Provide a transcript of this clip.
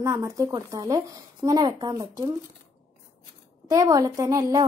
അമർത്തി കൊടുത്താൽ ഇങ്ങനെ വെക്കാൻ പറ്റും. ഇതേപോലെ തന്നെ എല്ലാ